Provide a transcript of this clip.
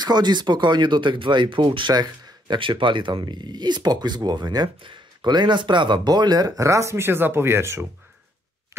Schodzi spokojnie do tych 2,5, 3, jak się pali tam i spokój z głowy, nie? Kolejna sprawa, boiler raz mi się zapowietrzył.